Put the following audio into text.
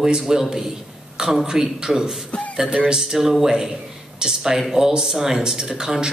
Always will be concrete proof that there is still a way, despite all signs to the contrary.